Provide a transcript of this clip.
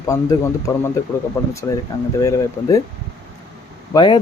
பந்துக்கு வந்து per month கொடுக்கப்படும் சொல்லியிருக்காங்க. இந்த வேலைவாய்ப்பு வந்து வயது.